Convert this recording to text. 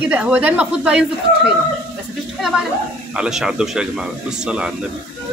كده هو ده المفروض بقى ينزل في الطحينه، بس مفيش طحينه بقى. معلش على الدوشة يا جماعة، بالصلاة على النبي.